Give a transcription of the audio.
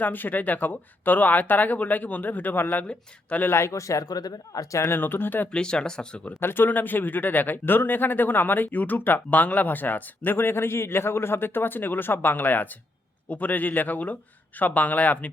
আমি সেটাই দেখাবো। তার আগে বললে কি বন্ধুরা, ভিডিও ভালো লাগলে তাহলে লাইক ও শেয়ার করে দেবেন, আর চ্যানেলে নতুন হয়ে থাকে প্লিজ চ্যানেলটা সাবস্ক্রাইব করে। তাহলে চলুন আমি সেই ভিডিওটা দেখাই। ধরুন এখানে দেখুন আমার এই ইউটিউবটা বাংলা ভাষায় আছে। দেখুন এখানে যে লেখাগুলো সব দেখতে পাচ্ছেন, এগুলো সব বাংলায় আছে। উপরে যে লেখাগুলো সব বাংলায় আপনি।